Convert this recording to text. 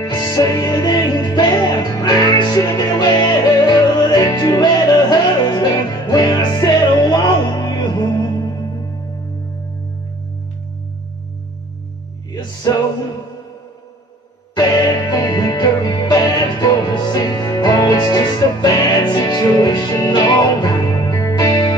I say it ain't fair. I should have been aware that you had a husband when I said I want you. You're so bad for me, girl, bad for the scene. Oh, it's just a bad situation all round.